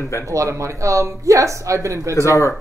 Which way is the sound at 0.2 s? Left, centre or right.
Right.